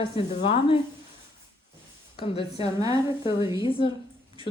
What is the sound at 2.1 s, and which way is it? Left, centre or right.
A woman's voice, centre.